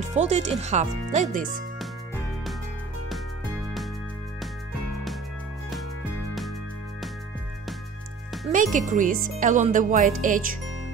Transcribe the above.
Fold it in half, like this. Make a crease along the white edge.